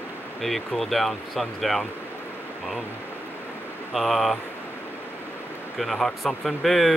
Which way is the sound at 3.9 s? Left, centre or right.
Centre.